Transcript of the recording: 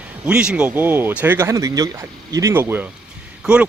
운이신 거고 제가 하는 능력 일인 거고요. 그거를.